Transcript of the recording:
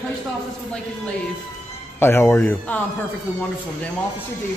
Post office would like you to leave. Hi, how are you? I'm perfectly wonderful today. I'm Officer D.